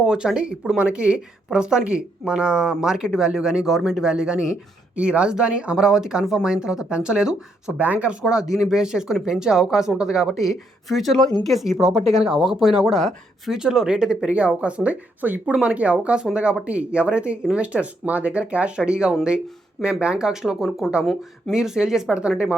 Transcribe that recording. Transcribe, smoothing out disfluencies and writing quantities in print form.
అండి. ఇప్పుడు మనకి ప్రస్తుతానికి మన మార్కెట్ వాల్యూ కానీ గవర్నమెంట్ వాల్యూ కానీ ఈ రాజధాని అమరావతి కన్ఫర్మ్ అయిన తర్వాత పెంచలేదు. సో బ్యాంకర్స్ కూడా దీన్ని బేస్ చేసుకొని పెంచే అవకాశం ఉంటుంది కాబట్టి ఫ్యూచర్లో ఇన్ కేస్ ఈ ప్రాపర్టీ కనుక అవ్వకపోయినా కూడా ఫ్యూచర్లో రేట్ అయితే పెరిగే అవకాశం ఉంది. సో ఇప్పుడు మనకి అవకాశం ఉంది కాబట్టి ఎవరైతే ఇన్వెస్టర్స్ మా దగ్గర క్యాష్ రెడీగా ఉంది, మేము బ్యాంక్ ఆక్షన్లో కొనుక్కుంటాము, మీరు సేల్ చేసి పెడతానంటే మా